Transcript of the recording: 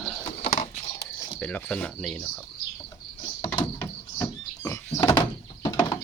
เป็นลักษณะนี้นะครับ